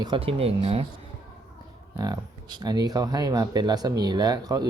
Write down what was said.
ข้อที่ 1 นะ อันนี้เขาให้มาเป็นรัศมีและข้อ